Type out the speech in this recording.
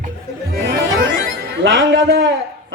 Long ಅದ.